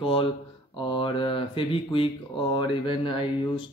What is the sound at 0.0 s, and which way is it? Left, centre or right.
Speech, left.